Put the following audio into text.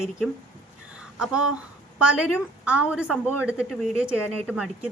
ആയിരിക്കും. അപ്പോൾ പലരും ആ ഒരു സംഭവം എടുത്തിട്ട് വീഡിയോ ചെയ്യാനായിട്ട്.